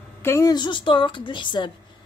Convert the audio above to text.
كاينين جوج طرق ديال الحساب.